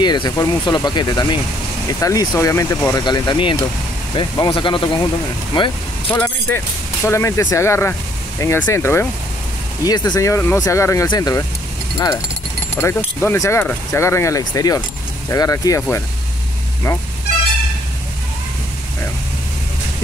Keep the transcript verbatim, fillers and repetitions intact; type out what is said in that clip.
Se forma un solo paquete también. Está listo, obviamente, por recalentamiento. ¿Ves? Vamos sacando otro conjunto. ¿Ves? Solamente, solamente se agarra en el centro, ¿ves? Y este señor no se agarra en el centro, ¿ves? Nada. ¿Correcto? ¿Dónde se agarra? Se agarra en el exterior. Se agarra aquí afuera, ¿no?